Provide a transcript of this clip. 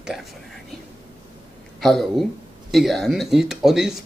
Telefonálni. Hello? Igen, itt Odis.